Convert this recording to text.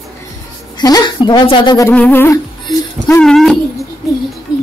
है ना, बहुत ज्यादा गर्मी हुई ना। हाँ मम्मी।